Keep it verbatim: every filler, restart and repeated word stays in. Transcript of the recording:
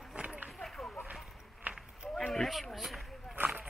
Ah mais là, je suis pas sûre.